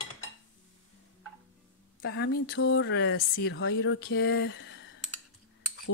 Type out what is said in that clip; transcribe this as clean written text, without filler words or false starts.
و همینطور سیرهایی رو که.